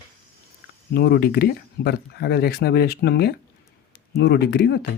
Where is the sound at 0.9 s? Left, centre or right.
Left.